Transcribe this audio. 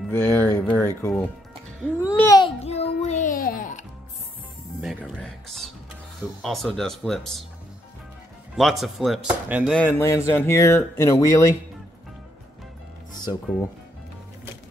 Very, very cool. Mega Rex. Mega Rex, who also does flips. Lots of flips. And then lands down here in a wheelie. So cool.